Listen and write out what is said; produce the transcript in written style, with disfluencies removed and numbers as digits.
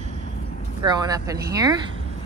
Growing up in here.